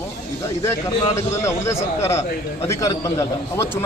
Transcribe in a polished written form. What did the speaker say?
ಈಗ ಇದೇ ಕರ್ನಾಟಕದಲ್ಲಿ ಅವ್ರದೇ ಸರ್ಕಾರ ಅಧಿಕಾರಕ್ಕೆ ಬಂದಾಗ ಅವತ್ತು.